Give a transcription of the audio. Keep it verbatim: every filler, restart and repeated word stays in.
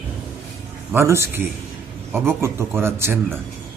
মানুষকে অবগত করাচ্ছেন না।